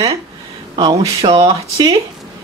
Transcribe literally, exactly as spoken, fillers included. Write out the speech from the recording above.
Ó, um short.